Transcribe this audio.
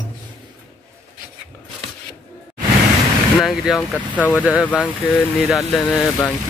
እና እንግዲህ አሁን ቀጥታ ወደ ባንክ እንሄዳለን። ባንክ።